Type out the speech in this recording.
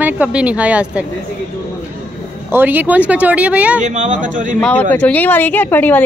मैंने कभी नहीं खाया आज तक। और ये कौन सी कचौड़ी है भैया? ये मावा कचौड़ी, मावा कचौड़ी यही वाली है क्या, बड़ी वाली?